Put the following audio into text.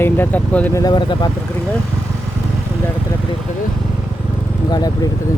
இந்த தற்போது நிலவரத்தை பார்த்துருக்குறீங்க. இந்த இடத்துல எப்படி இருக்குது, உங்கால எப்படி இருக்குதுன்னு.